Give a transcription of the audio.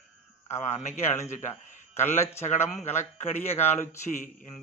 அவன் அன்னைக்கே அழிஞ்சிட்டான். கள்ளச்சகடம் கலக்கடிய காலுச்சி.